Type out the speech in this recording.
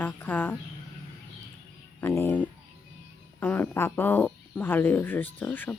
রাখা, মানে আমার পাপাও ভালোই অসুস্থ, সব।